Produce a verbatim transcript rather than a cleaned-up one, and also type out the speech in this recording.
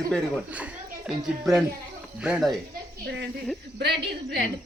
Paragon त्यांची brand brand आहे. Brand, brand is brand.